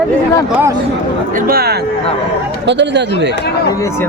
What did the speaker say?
ইরফান, কত দেওয়া যাবে?